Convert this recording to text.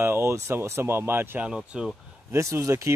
Some on my channel too. This was the key.